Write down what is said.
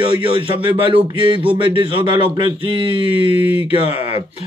aïe, aïe, ça fait mal aux pieds, il faut mettre des sandales en plastique.